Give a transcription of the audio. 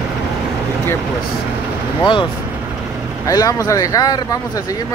Así que pues, ni modos. Ahí la vamos a dejar, vamos a seguir.